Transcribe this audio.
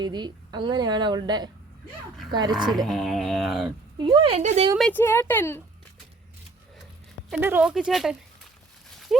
രീതി. അങ്ങനെയാണ് അവളുടെ കരച്ചിൽ. അയ്യോ എന്റെ ദൈവമേ, ചേട്ടൻ, എന്റെ റോക്കി ചേട്ടൻ.